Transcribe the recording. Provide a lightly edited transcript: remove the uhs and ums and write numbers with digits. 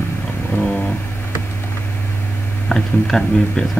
item កាត់វាពាក់។